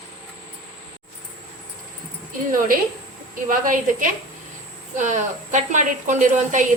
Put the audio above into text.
ಇಲ್ಲಿ ನೋಡಿ, ಇವಾಗ ಇದಕ್ಕೆ ಕಟ್ ಮಾಡಿ ಇಟ್ಕೊಂಡಿರುವಂಥ.